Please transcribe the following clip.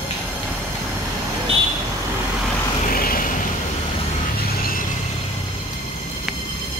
(no speech)